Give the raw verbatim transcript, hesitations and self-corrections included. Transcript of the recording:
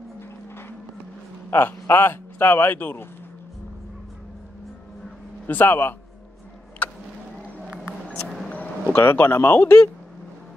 Ah, ah, sawa haidhuru. Sawa. Ukakakwa na maudhi.